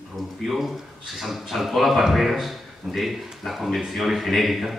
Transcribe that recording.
Rompió, se saltó las barreras de las convenciones genéricas.